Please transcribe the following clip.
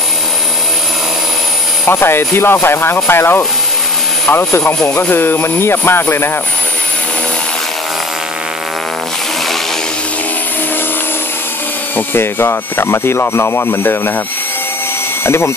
พอใส่ที่ลอกสายพานเข้าไปแล้ว ความรู้สึกของผมก็คือมันเงียบมากเลยนะครับ โอเคก็กลับมาที่รอบ normal เหมือนเดิมนะครับ อันนี้ผม